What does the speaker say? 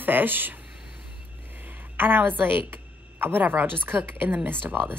Fish. And I was like, whatever, I'll just cook in the midst of all this.